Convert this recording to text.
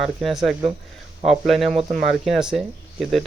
মার্কিন আছে, একদম অফলাইনের মতন মার্কিন আছে, কিন্তু।